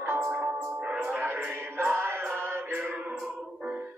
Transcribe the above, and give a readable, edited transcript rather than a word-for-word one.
Girl, I dreamed I love you.